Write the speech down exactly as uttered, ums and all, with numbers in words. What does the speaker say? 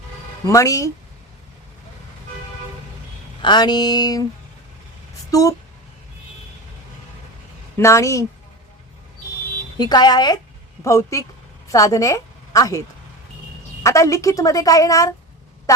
मणी आणि स्तूप, नाणी ही काय आहेत? भौतिक साधने आहेत. आता लिखित मध्ये काय येणार?